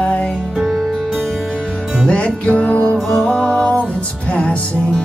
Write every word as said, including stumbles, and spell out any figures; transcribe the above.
Let go of all that's passing.